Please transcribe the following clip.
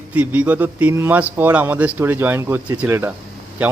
বিগত 3 মাস পর আমাদের স্টোরে জয়েন করছে ছেলেটা। কেমন?